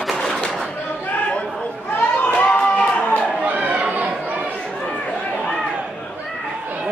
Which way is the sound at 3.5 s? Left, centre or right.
Right.